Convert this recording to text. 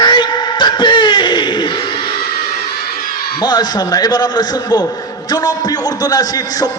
তাকবীর। মাশাআল্লাহ। এবার আমরা শুনবো জনপ্রিয় উর্দু নাশিদ।